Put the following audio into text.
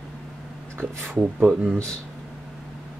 It's got four buttons.